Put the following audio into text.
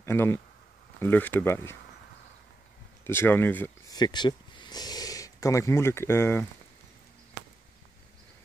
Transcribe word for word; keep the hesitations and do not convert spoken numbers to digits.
En dan lucht erbij. Dus gaan we nu even fixen. Kan ik moeilijk uh,